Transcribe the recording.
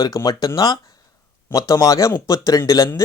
மட்டும்தான் மொத்தமாக 32லேருந்து.